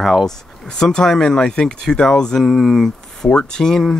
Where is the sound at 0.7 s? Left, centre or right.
Centre.